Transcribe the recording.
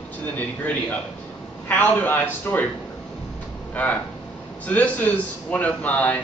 To the nitty-gritty of it. How do I storyboard? Alright, so this is one of my